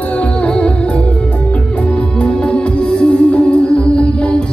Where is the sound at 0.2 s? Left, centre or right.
Centre.